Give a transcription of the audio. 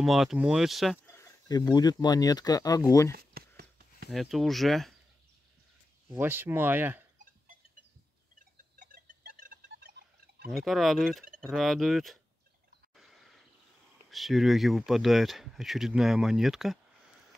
Отмоется, и будет монетка огонь. Это уже восьмая. Ну, это радует, радует. Сереге выпадает очередная монетка.